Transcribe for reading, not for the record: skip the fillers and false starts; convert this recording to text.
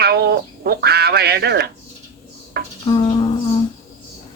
เอา65ไว้ให้เด้อ อ๋อ